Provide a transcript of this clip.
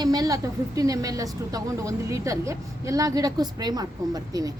ml ಅಥವಾ 15 ml ಅಷ್ಟು ತೊಗೊಂಡು 1 ಲೀಟರ್ಗೆ ಎಲ್ಲ ಗಿಡಕ್ಕೂ ಸ್ಪ್ರೇ ಮಾಡ್ಕೊಂಬರ್ತೀನಿ.